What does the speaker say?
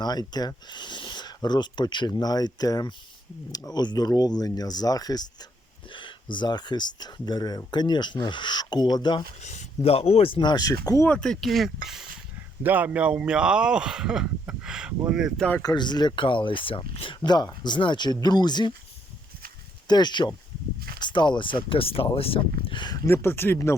Розпочинайте оздоровлення, захист дерев. Звісно, шкода. Да, ось наші котики. Да, мяу-мяу. Вони також злякалися. Да, значить, друзі, те, що сталося, те сталося. Не потрібно.